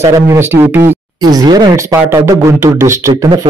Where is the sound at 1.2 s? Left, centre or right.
Right.